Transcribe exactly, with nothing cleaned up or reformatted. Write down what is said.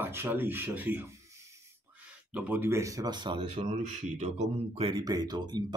Faccia liscia, sì. Dopo diverse passate sono riuscito, comunque ripeto, in